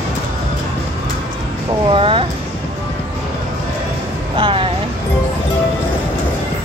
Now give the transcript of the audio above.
4, 5.